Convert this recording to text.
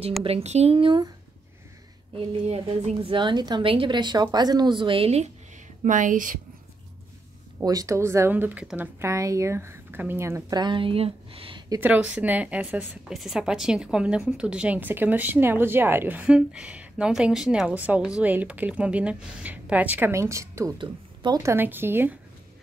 Branquinho. Ele é da Zinzane, também de brechó, quase não uso ele, mas hoje tô usando porque tô na praia, caminhar na praia. E trouxe, né, esse sapatinho que combina com tudo, gente. Esse aqui é o meu chinelo diário. Não tenho chinelo, só uso ele porque ele combina praticamente tudo. Voltando aqui.